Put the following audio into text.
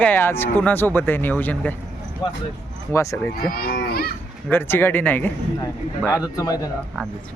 काय आज कुणासोबत आहे नियोजन काय? वासर आहेत का? घरची गाडी नाही का? बरं. आजच मैदान. आजच.